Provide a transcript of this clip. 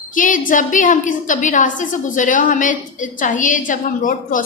कि जब भी हम किसी कभी रास्ते से गुजरे हो, हमें चाहिए जब हम रोड क्रॉस।